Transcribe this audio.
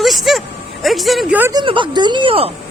Çalıştı. Öykü Zeynep, gördün mü? Bak dönüyor.